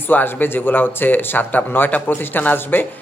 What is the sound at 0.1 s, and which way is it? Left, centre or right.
Speech, left.